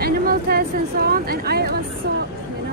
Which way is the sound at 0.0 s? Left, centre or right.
Right.